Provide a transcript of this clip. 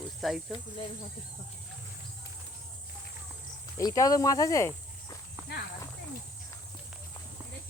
তাই তো। ফুলের মতো। এইটাও তো মাছ আছে। না, আমাদের।